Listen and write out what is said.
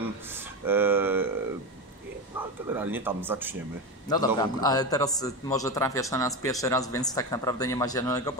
No, generalnie tam zaczniemy. No dobra, ale teraz może trafiasz na nas pierwszy raz, więc tak naprawdę nie ma zielonego